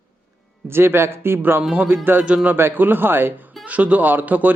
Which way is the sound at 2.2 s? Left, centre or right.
Right.